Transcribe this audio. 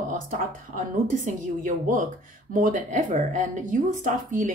start noticing you, your work more than ever, and you will start feeling.